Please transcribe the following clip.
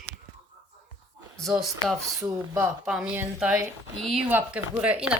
Zostaw suba, pamiętaj i łapkę w górę i na.